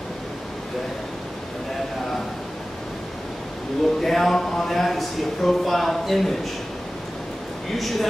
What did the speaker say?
Okay, and then you look down on that, you see a profile image. You should